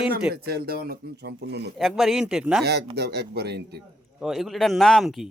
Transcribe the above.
Intact. Sell দেওয়া নতুন, সম্পূর্ণ নতুন। একবার ইনটেক না? একদম একবারে ইনটেক। তো এগুলো, এটার নাম কি?